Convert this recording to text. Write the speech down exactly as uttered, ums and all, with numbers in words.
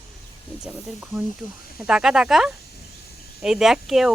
এই যে আমাদের ঘন্টু, টাকা টাকা, এই দেখ কেউ।